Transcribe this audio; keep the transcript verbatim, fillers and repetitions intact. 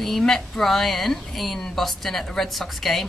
We met Brian in Boston at the Red Sox game.